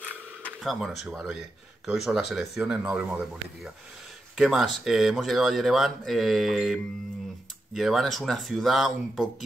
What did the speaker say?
Bueno, es igual, oye, que hoy son las elecciones, no hablemos de política. ¿Qué más? Hemos llegado a Yereván. Yereván es una ciudad un poquito.